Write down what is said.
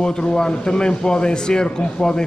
Outro ano também podem ser, como podem